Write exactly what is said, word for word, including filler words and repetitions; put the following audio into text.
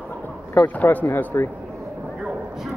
Coach Preston has three.